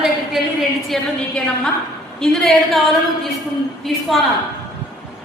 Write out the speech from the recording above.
దగ్గరికి వెళ్ళి 2 చీరలు నీకేనమ్మా, ఇందులో ఏది కావాలో నువ్వు తీసుకోనాను.